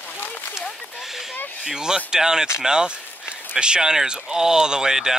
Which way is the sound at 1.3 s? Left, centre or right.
Left.